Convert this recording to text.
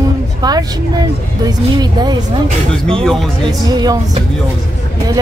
Partner 2010, né? 2011, isso. 2011. 2011. E ele